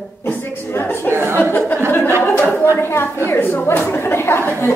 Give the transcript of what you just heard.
6 months here, you know, for 4.5 years, so what's going to happen?